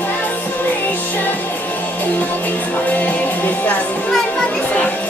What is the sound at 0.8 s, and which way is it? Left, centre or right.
Music, left.